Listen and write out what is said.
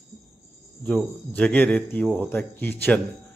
जो जगह रहती है वो होता है किचन।